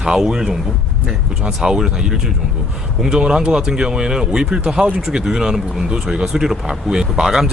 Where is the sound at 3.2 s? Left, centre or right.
Right.